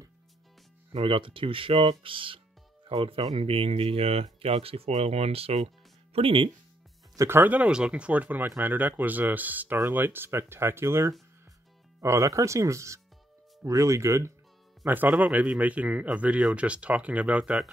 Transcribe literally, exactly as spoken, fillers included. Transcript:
And we got the two Shocks, Hallowed Fountain being the uh, Galaxy Foil one, so pretty neat. The card that I was looking for to put in my Commander deck was a Starlight Spectacular. Oh, that card seems really good. And I thought about maybe making a video just talking about that.